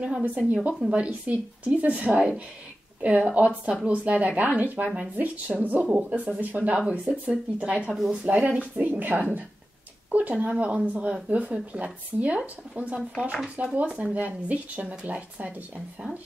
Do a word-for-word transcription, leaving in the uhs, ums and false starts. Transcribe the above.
Noch ein bisschen hier rucken, weil ich sehe diese drei äh, Ortstableaus leider gar nicht, weil mein Sichtschirm so hoch ist, dass ich von da, wo ich sitze, die drei Tableaus leider nicht sehen kann. Gut, dann haben wir unsere Würfel platziert auf unseren Forschungslabors. Dann werden die Sichtschirme gleichzeitig entfernt.